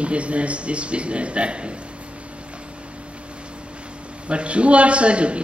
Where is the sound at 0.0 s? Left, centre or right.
Right.